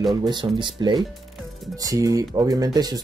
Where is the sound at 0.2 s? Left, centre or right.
Centre.